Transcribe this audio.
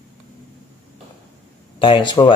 Thanks for watching.